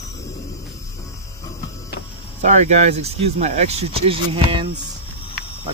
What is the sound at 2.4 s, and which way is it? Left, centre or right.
Speech, right.